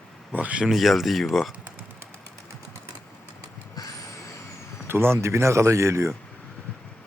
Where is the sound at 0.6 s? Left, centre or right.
Centre.